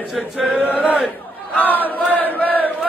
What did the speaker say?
To the right.